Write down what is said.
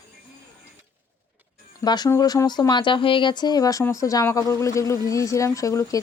বাসনগুলো সমস্ত মাজা হয়ে গেছে। এবার সমস্ত জামা কাপড়গুলো যেগুলো ভিজিয়েছিলাম সেগুলো।